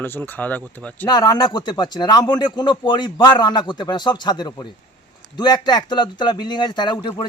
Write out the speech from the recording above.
মানুষজন খাওয়া দাওয়া করতে পারছে না, রান্না করতে পারছে না। রামবন্ডে কোনো পরিবার রান্না করতে পারে না, সব ছাদের ওপরে। দু একটা একতলা দুতলা বিল্ডিং আছে, তারা উঠে পড়ে।